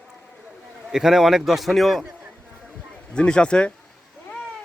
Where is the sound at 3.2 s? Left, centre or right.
Centre.